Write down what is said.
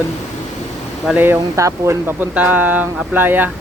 Bale yung tapon papuntang Aplaya.